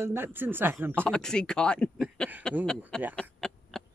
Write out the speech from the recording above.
Nuts inside them, too. Oxycontin. Ooh, yeah.